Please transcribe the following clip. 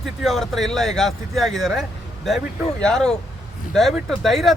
ಸ್ಥಿತಿ ಅವ್ರ ಹತ್ರ ಇಲ್ಲ ಈಗ, ಆ ಸ್ಥಿತಿ ಆಗಿದ್ದಾರೆ. ದಯವಿಟ್ಟು ಯಾರು ದಯವಿಟ್ಟು ಧೈರ್ಯ.